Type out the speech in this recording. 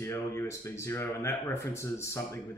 USB 0, and that references something with